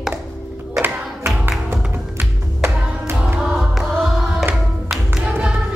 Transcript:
When I'm gone, when I'm gone, you're gonna.